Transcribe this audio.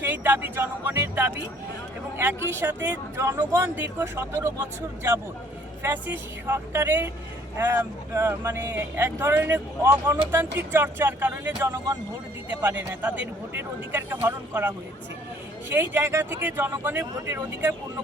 সেই দাবি জনগণের দাবি এবং একই সাথে জনগণ দীর্ঘ 17 বছর যাবৎ ফ্যাসিস্ট সরকারের মানে এক ধরনের অগণতান্ত্রিক চর্চার কারণে জনগণ ভোট দিতে পারে না, তাদের ভোটের অধিকারকে হরণ করা হয়েছে। সেই জায়গা থেকে জনগণের ভোটের অধিকার পূর্ণ।